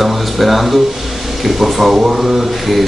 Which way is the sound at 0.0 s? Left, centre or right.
Centre.